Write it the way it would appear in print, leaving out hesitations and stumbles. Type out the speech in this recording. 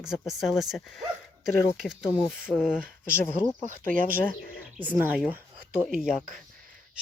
Записалася 3 роки тому вже в групах, то я вже знаю, хто і як.